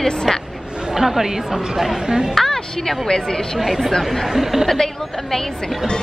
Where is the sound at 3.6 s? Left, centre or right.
Centre.